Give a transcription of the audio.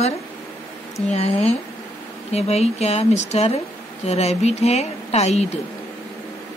यह है कि भाई क्या मिस्टर जो रैबिट है टाइड।